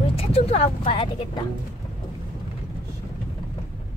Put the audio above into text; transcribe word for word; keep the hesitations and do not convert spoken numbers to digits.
우리 차 청소하고 가야 되겠다.